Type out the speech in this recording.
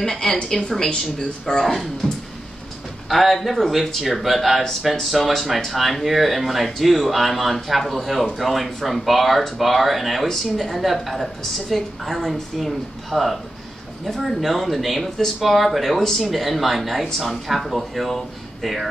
And information booth girl. I've never lived here, but I've spent so much of my time here, and when I do, I'm on Capitol Hill, going from bar to bar, and I always seem to end up at a Pacific Island-themed pub. I've never known the name of this bar, but I always seem to end my nights on Capitol Hill there.